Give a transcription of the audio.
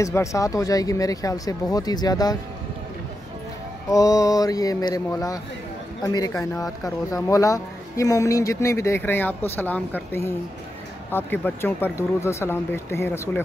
इस बरसात हो जाएगी मेरे ख्याल से बहुत ही ज़्यादा। और ये मेरे मौला अमीर कायनात का रोज़ा। मौला ये मोमिनीन जितने भी देख रहे हैं आपको सलाम करते हैं, आपके बच्चों पर दुरूद व सलाम भेजते हैं। रसूल।